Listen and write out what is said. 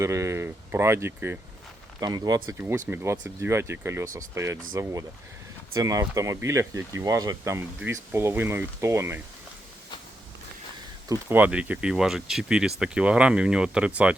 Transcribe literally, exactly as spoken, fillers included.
Прадіки. Там двадцять восьмі, двадцять дев'яті колеса стоять з завода. Це на автомобілях, які важать там дві з половиною тони. Тут квадрик, який важить чотириста кілограмів, у нього тридцять.